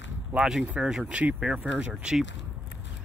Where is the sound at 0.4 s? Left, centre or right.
Centre.